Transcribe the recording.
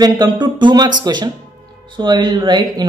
When come to 2 marks question, so I will write in